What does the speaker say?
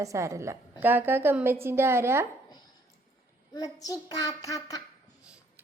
സാരല്ല. കാക്കാക്ക അമ്മച്ചിന്റെ ആരാ?